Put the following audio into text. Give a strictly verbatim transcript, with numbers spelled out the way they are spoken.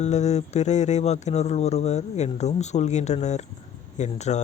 அல்லது பிற இறைவாக்கினருள் ஒருவர் என்றும் சொல்கின்றனர் என்றார்.